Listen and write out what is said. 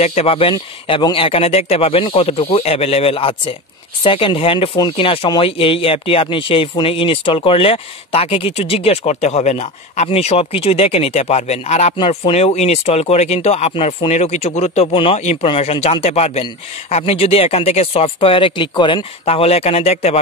দেখতে পাবেন এবং এখানে দেখতে পাবেন কতটুকু অ্যাভেলেবেল আছে। Second hand phone কেনার সময় এই অ্যাপটি আপনি সেই ফোনে ইনস্টল করলে তাকে কিছু জিজ্ঞেস করতে হবে না, আপনি সব কিছু দেখে নিতে পারবেন। আর আপনার ফোনেও ইনস্টল করে কিন্তু আপনার ফোনেরও কিছু গুরুত্বপূর্ণ ইনফরমেশন জানতে পারবেন। আপনি যদি এখান থেকে সফটওয়্যারে ক্লিক করেন তাহলে এখানে দেখতে পাবেন।